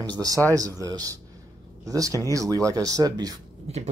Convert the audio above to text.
The size of this, this can easily, like I said, you can put